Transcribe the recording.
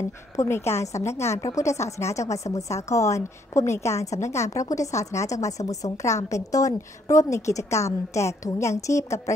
ผู้อำนวยการสำนักงานพระพุทธศาสนาจังหวัดสมุทรสาคร ผู้อำนวยการสำนักงานพระพุทธศาสนาจังหวัดสมุทรสงครามเป็นต้น ร่วมในกิจกรรมแจกถุงยางชีพกับประ